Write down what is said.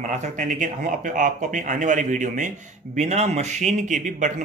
बना सकते हैं, लेकिन हम अपने आपको अपनी आने वाली वीडियो में बिना मशीन के भी बटन।